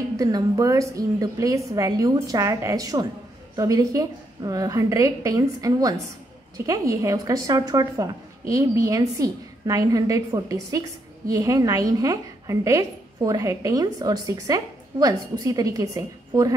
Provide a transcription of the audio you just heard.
The numbers in the place value chart as shown. तो अभी देखिए 100, tens and once, ठीक है, ये है उसका short form. A B and C 946, ये है 9 है 100, 4 है टेंस और 6 है वंस। उसी तरीके से 400।